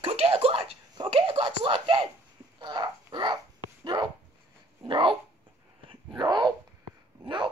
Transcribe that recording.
Coquina Clutch! Coquina Clutch locked in! No, no, no, no.